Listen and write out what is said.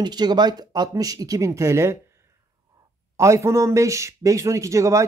12 GB 62.000 TL. iPhone 15 512 GB.